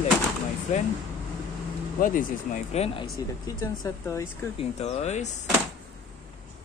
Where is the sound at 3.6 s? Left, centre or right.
Centre.